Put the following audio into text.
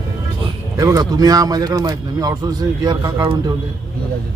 हे बघा, तुम्ही हा माझ्याकडे माहित नाही, मी आउटसोर्सिंग GR का काढून ठेवले?